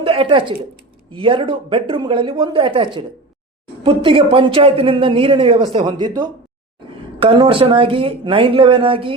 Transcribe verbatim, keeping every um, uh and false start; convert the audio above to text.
Attached. ಎರಡು ಬೆಡ್ರೂಮ್ಗಳಲ್ಲಿ ಒಂದು attached. Puttige ಪಂಚಾಯತಿನಿಂದ ನೀರಿನ ವ್ಯವಸ್ಥೆ ಹೊಂದಿದ್ದು, ಕನ್ವರ್ಷನ್ ಆಗಿ, ನೈನ್ ಲೆವೆನ್ ಆಗಿ.